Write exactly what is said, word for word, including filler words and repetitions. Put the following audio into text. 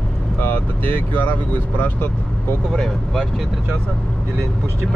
А, та те кю ар ви го изпращат колко време? двайсет и четири часа? Или почти